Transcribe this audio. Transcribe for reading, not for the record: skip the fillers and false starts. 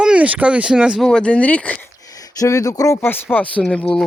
Помниш, колись у нас був один рік, що від укропа спасу не було.